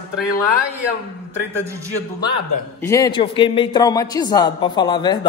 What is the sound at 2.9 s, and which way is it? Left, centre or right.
Speech, centre.